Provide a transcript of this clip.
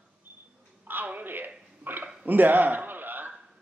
ఉంది. ఉందా?